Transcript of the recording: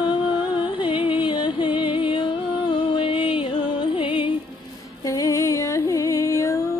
Hey, hey, oh, hey, oh, hey, hey, hey, oh.